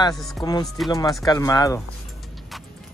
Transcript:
Es como un estilo más calmado.